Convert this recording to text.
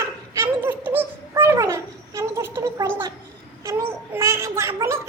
আমি দুষ্টুমি করবো না, আমি দুষ্টুমি করি না। আমি মা যা বলে।